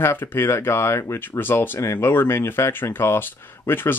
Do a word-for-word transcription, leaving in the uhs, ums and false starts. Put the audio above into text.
Have to pay that guy, which results in a lower manufacturing cost, which results